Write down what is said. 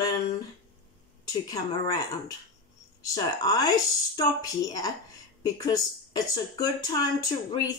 To come around. So I stop here because it's a good time to